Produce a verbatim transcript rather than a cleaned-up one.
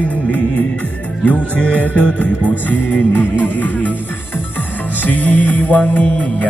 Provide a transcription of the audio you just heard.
里又觉得对不起你，希望你。